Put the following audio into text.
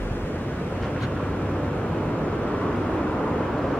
(no speech)